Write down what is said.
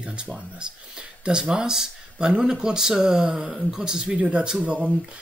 Ganz woanders. Das war's. War nur ein kurzes Video dazu, warum